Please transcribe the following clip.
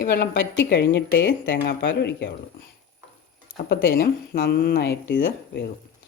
ഈ വെള്ളം പറ്റിക്കഴിഞ്ഞിട്ടേ തേങ്ങാപ്പാൽ ഒഴിക്കാവുള്ളൂ. അപ്പോഴത്തേനും നന്നായിട്ടിത് വേകും.